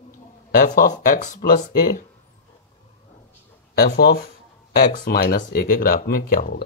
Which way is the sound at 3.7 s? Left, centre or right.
Left.